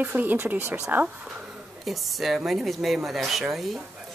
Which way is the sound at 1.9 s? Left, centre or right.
Centre.